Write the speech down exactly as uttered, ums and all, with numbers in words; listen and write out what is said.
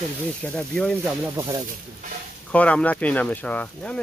برش کرده بیایم که امنا بخره گفتیم. کارم نکنی نمی‌شه.